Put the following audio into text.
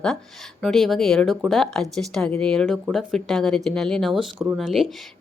ನೋಡಿ, ಇವಾಗ ಎರಡು ಕೂಡ ಅಡ್ಜಸ್ಟ್ ಆಗಿದೆ. ಎರಡು ಕೂಡ ಫಿಟ್ ಆಗೋ ರೀತಿಯಲ್ಲಿ ನಾವು ಸ್ಕ್ರೂನಲ್ಲಿ.